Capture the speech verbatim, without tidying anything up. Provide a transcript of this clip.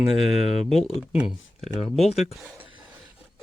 Бол, ну, болтик.